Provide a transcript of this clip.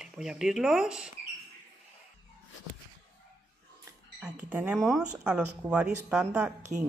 Voy a abrirlos. Aquí tenemos a los Cubaris Panda King.